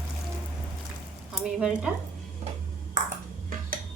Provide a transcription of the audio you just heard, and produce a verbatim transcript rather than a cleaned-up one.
আমি এবার এটা।